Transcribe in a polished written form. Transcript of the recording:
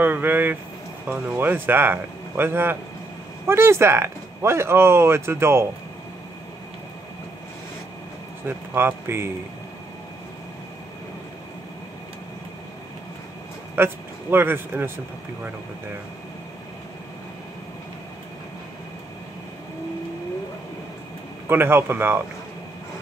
Very fun. What is that? What is that? What is that? What? Oh, it's a doll. It's a puppy. Let's lure this innocent puppy right over there. I'm gonna help him out.